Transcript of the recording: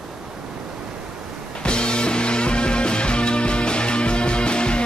(no speech)